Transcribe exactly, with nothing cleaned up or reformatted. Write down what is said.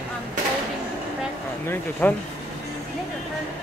I'm holding back. Uh, no need to turn. Need to turn.